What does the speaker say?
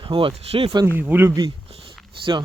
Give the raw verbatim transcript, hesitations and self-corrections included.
От, шифенги в любі. Все.